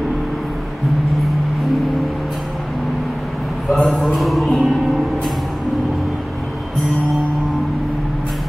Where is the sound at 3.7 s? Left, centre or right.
Left.